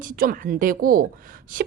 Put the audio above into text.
좀 안 되고.